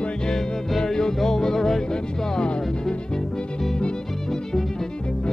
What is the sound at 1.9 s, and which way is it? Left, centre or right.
Music, left.